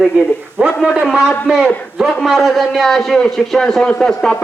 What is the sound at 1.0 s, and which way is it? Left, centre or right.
A man's voice, centre.